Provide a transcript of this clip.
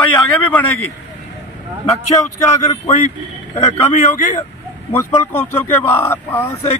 आगे भी बनेगी, नक्शे उसका अगर कोई कमी होगी म्युनिसिपल काउंसिल के पास।